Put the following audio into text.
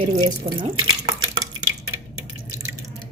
పెరుగు వేసుకుందాం.